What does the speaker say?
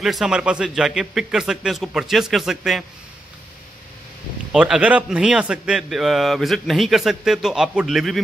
हमारे पास से जाके पिक कर सकते हैं, इसको परचेज कर सकते हैं। और अगर आप नहीं आ सकते, विजिट नहीं कर सकते, तो आपको डिलीवरी भी।